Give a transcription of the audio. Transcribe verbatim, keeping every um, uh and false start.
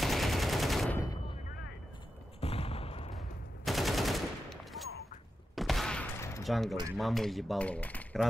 Jungle, маму ебалово.